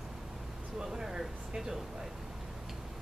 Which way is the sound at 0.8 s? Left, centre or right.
Centre.